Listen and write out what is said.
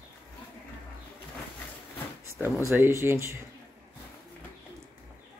Estamos aí, gente.